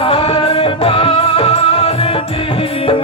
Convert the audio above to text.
बार।